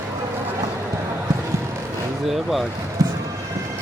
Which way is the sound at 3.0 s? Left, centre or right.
Right.